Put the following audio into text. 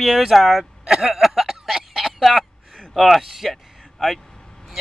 Reviews on. Oh shit.